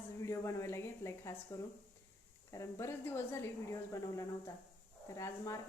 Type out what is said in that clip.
Video बनवायला घेतलाय खास करून, कारण बरेच दिवस झाले व्हिडिओज बनवला नव्हता. तर आज मार्केट.